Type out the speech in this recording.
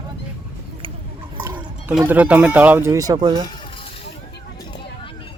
તો મિત્રો, તમે તળાવ જોઈ શકો છો.